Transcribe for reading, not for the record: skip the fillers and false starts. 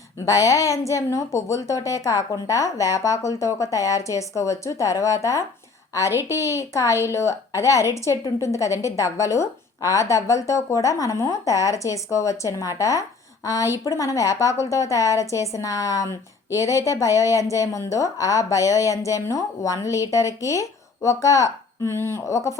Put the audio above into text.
Bio ఎంజైమ్ను పువ్వులతోటే కాకుండా వేపాకులతో తయారు చేసుకోవచ్చు. తర్వాత అరటి కాయలు, అదే అరటి చెట్టు ఉంటుంది కదండి, దవ్వలు, ఆ దవ్వలతో కూడా మనము తయారు చేసుకోవచ్చు అనమాట. ఇప్పుడు మనం వేపాకులతో తయారు చేసిన ఏదైతే బయో ఎంజైమ్ ఉందో ఆ బయో ఎంజైమ్ను 1 లీటర్కి ఒక